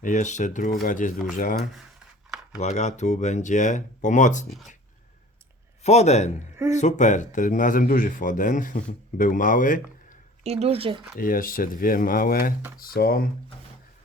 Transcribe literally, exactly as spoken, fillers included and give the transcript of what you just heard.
I jeszcze druga, gdzie jest duża. Uwaga, tu będzie pomocnik. Foden! Super, tym razem duży Foden. Był mały. I duży. I jeszcze dwie małe są.